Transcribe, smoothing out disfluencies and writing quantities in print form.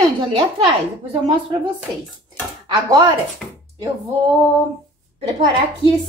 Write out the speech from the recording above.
Grande ali atrás, depois eu mostro pra vocês. Agora, eu vou preparar aqui.